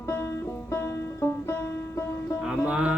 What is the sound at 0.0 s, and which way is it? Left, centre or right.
Music, left.